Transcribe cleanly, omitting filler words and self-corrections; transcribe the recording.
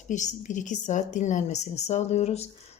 1-2 saat dinlenmesini sağlıyoruz.